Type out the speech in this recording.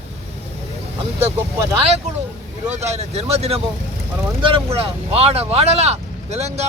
అంత గొప్ప నాయకుడు ఈరోజు ఆయన జన్మదినము. మనం అందరం కూడా వాడ వాడలా తెలంగాణ.